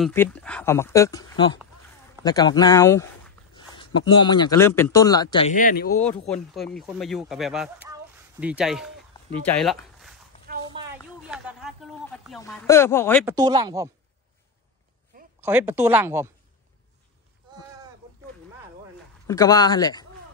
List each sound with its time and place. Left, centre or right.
0.0 s speech: centre; by 5.9 s left
6.2 s speech: centre
10.5 s a sound: centre
11.2 s speech: centre
13.2 s speech: centre
15.4 s speech: centre
19.2 s speech: centre